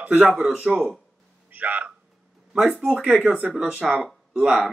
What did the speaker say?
Você já broxou? Já. Mas por que que você broxava lá?